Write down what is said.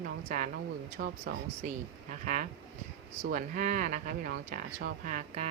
น้องจ๋าน้องหวึงชอบ 24 นะคะ ส่วน 5 นะคะ พี่น้องจ๋าชอบ 59